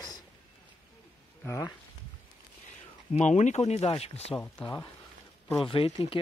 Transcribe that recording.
Tá? Uma única unidade, pessoal, tá? Aproveitem que